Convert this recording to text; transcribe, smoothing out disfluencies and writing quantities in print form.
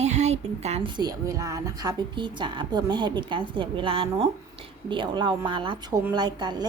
ให้เป็นการเสียเวลานะคะพี่ๆจ๋าเพื่อไม่ให้เป็นการเสียเวลาเนาะ เดี๋ยวเรามารับชมรายการ